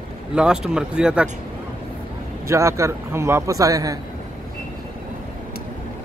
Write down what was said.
Last मरकज़िया तक जाकर हम वापस आए हैं।